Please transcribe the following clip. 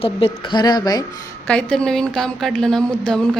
तब्येत खराब आहे. काहीतरी नवीन काम काढलं ना मुद्दामून.